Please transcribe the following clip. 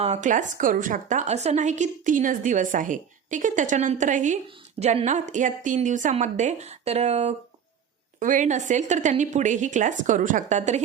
Class करू शकता. असं नाही की 3च दिवस आहे, ठीक आहे. त्याच्यानंतरही ज्यांना या 3 दिवसामध्ये तर वेळ नसेल तर त्यांनी पुढेही क्लास करू शकता. तर.